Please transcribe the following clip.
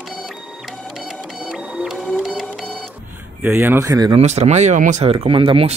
Y ahí ya nos generó nuestra malla. Vamos a ver cómo andamos.